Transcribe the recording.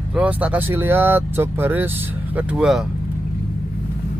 Terus tak kasih lihat jok baris kedua.